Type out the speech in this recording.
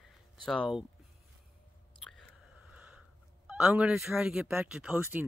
So, I'm gonna try to get back to posting